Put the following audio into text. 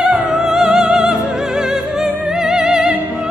Over the rainbow.